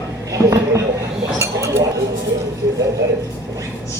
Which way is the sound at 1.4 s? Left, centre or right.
Right.